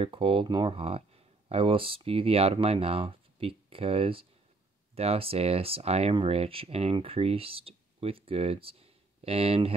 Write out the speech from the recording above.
Cold nor hot. I will spew thee out of my mouth, because thou sayest, I am rich and increased with goods, and